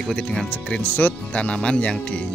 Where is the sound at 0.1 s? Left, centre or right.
Centre.